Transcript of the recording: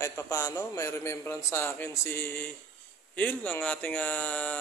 Kahit papaano, may remembrance sa akin si Hill, ang ating